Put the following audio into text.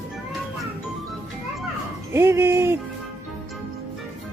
Evet.